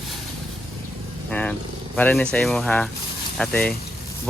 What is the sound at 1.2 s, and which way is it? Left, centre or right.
Vehicle, centre.